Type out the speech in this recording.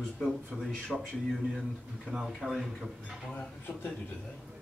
Was built for the Shropshire Union and Canal Carrying Company. Oh, yeah, did they?